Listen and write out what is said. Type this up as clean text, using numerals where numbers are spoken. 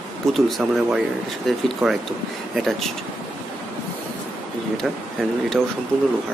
পুতুল samurai warrior, এটার সাথে ফিট করা একদম অ্যাটাচড। এটা হ্যান্ডেল, এটাও সম্পূর্ণ লোহার।